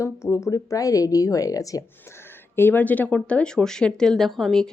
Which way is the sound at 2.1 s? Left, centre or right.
Left.